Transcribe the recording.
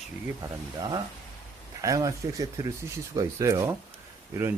주시기 바랍니다. 다양한 수액 세트를 쓰실 수가 있어요. 이런.